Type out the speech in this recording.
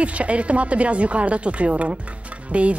Hafifçe erittim, hatta biraz yukarıda tutuyorum. Değdi.